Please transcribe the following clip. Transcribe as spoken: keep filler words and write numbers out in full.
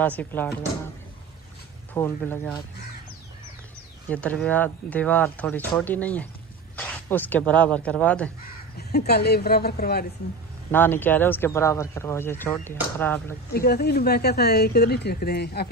सी plot बना, फूल भी लगा दे। ये दरवाजा दीवार थोड़ी छोटी नहीं है, उसके बराबर करवा दे। कल ये बराबर करवा दी। नानी कह रहे उसके बराबर करवाओ, जो छोटी है खराब लगती है। मैं कहता है किधर नहीं रखते हैं।